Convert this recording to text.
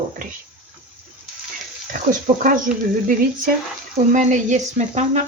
Добрий. Також покажу, дивіться, у мене є сметана.